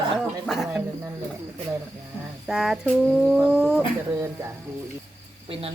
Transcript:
ไม่เป็นไรเลยนั่นแหละไม่เป็นไรหรอกยาย สาธุ เจริญจ้ะอยู่อีกเป็น